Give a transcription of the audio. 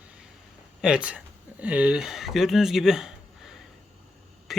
Evet. Gördüğünüz gibi.